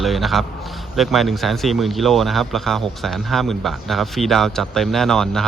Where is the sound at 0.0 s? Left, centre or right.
Centre.